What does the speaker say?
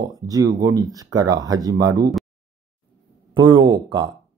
15日から始まる豊岡。